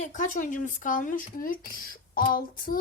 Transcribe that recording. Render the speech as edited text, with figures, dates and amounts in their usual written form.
Kaç oyuncumuz kalmış? 3, 6.